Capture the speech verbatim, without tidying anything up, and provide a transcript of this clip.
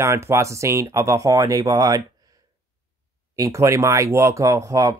Processing of the whole neighborhood, including my local home.